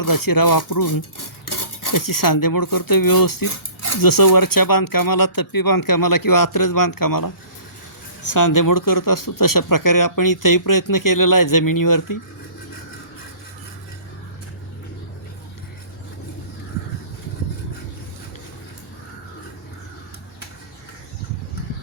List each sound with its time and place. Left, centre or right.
0.0 s speech: left